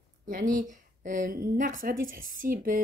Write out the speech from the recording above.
يعني ناقص غادي تحسي.